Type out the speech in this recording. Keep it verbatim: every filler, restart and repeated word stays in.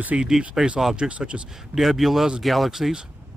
See deep space objects such as nebulas, galaxies.